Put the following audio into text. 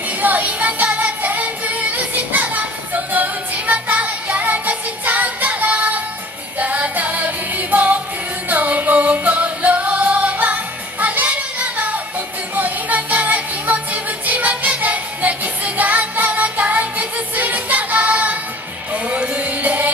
を今から全部許したらそのうちまたやらかしちゃうから、再び僕の心は晴れるだろう。僕も今から気持ちぶちまけて泣きすがったら解決するから。オール。